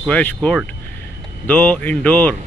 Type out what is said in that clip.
Squash court, 2 indoor.